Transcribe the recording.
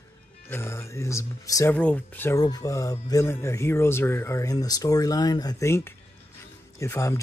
Is several villain heroes are in the storyline, I think. If I'm